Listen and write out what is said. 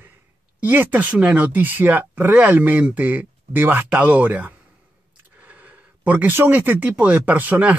Y esta es una noticia realmente devastadora, porque son este tipo de personajes.